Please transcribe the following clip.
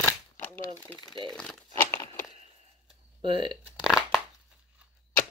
I love this deck. But